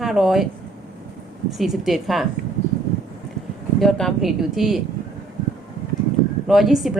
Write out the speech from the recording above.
2547 ค่ะ ยอดการผลิตอยู่ที่ 120